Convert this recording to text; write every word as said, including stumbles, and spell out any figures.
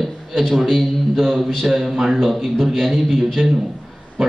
H O dean जो विशय मांडलो की भुरग्यांनी भियेवचें न्हू.